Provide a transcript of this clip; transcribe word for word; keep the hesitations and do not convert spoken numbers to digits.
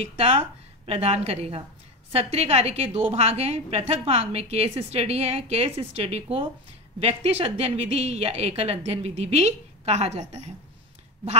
मौलिकता प्रदान करेगा। सत्रीय कार्य के दो भाग हैं। पृथक भाग में केस स्टडी है। केस स्टडी को व्यक्तिश अध्ययन विधि या एकल अध्ययन विधि भी कहा जाता है।